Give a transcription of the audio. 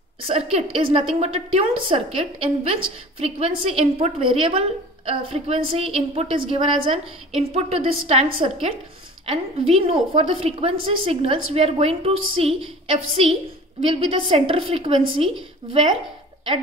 Circuit is nothing but a tuned circuit in which frequency input, variable frequency input is given as an input to this tank circuit, and we know for the frequency signals we are going to see FC will be the center frequency, where at